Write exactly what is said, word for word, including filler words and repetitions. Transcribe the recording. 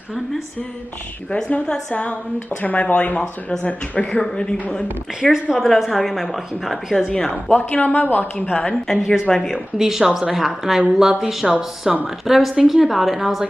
Got a message. You guys know that sound. I'll turn my volume off so it doesn't trigger anyone. Here's the thought that I was having on my walking pad, because, you know, walking on my walking pad, and here's my view. These shelves that I have, and I love these shelves so much. But I was thinking about it and I was like,